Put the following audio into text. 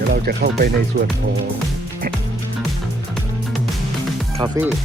ดี๋ยวเราจะเข้าไปในส่วนของ คาเฟ่